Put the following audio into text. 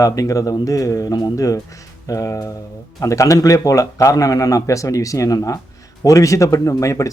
அப்படிங்கிறத வந்து நம்ம வந்து அந்த கண்டென்ட்குள்ளேயே போகல. காரணம் என்னென்னா, பேச வேண்டிய விஷயம் என்னென்னா, ஒரு விஷயத்தை பற்றி மையப்படுத்தி.